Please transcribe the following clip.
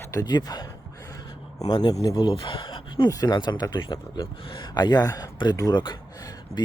Тоді б у мене б не було б, ну, з фінансами так точно проблем. А я придурок.